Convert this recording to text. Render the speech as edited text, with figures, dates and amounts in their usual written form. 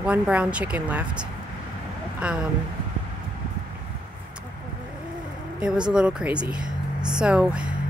One brown chicken left. It was a little crazy. So.